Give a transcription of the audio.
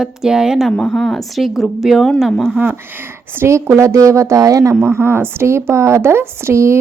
సత్యాయ నమః. శ్రీ గురుభ్యో నమః. శ్రీ కులదేవతాయ నమః. శ్రీపాద శ్రీ.